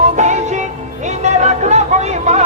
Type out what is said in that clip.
मिशी हिने राखला होई.